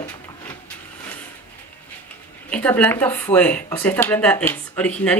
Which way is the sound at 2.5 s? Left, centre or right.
Centre.